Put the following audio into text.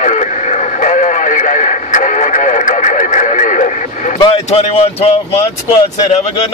Aloha, you guys. 2112, topside, San Diego. Bye, 2112 Mod Squad said have a good